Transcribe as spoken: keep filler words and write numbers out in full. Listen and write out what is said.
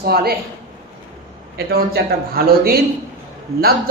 সালেহ, এটা হচ্ছে একটা ভালো দিন।